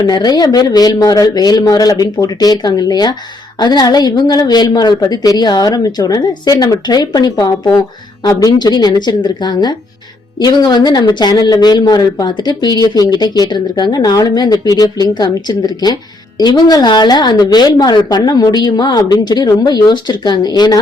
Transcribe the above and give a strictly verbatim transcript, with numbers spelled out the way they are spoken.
நிறைய பேர் வேல்மாறல் வேல்மாறல் அப்படின்னு போட்டுட்டே இருக்காங்க இல்லையா? அதனால இவங்களும் வேல்மாறல் பத்தி தெரிய ஆரம்பிச்ச உடனே சரி நம்ம ட்ரை பண்ணி பார்ப்போம் அப்படின்னு சொல்லி நினைச்சிருந்திருக்காங்க. இவங்க வந்து நம்ம சேனல்ல வேல்மாறல் பார்த்துட்டு பிடிஎஃப் என்கிட்ட கேட்டிருந்திருக்காங்க. நானுமே அந்த பிடிஎஃப் லிங்க் அனுப்பிச்சிருந்திருக்கேன். இவங்களால அந்த வேல்மாறல் பண்ண முடியுமா அப்படின்னு சொல்லி ரொம்ப யோசிச்சிருக்காங்க. ஏன்னா.